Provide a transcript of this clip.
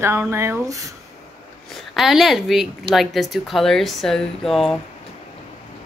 Our nails. I only had like these two colors, so yeah.